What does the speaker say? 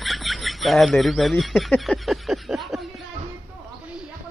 पैर दे रही पहली।